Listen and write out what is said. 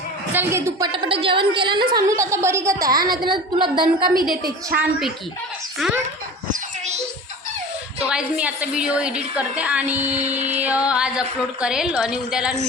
चल घे तू पटापट जेवण केलं ना सानू, तर आता बरी गत आहे, नाही तर तुला दणका मी देते छानपैकी. सो गाईज, मी आता व्हिडिओ एडिट करते आणि आज अपलोड करेल आणि उद्याला.